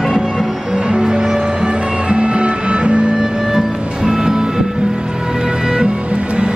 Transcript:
(no speech)